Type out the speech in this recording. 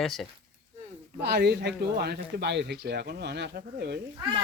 এসে? বাড়ি থাকতো, অনেক থাকতো, বাইরে থাকতো, এখন ওখানে আসার পরে ওই।